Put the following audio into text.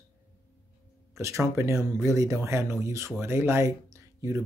Because Trump and them really don't have no use for it. They like you to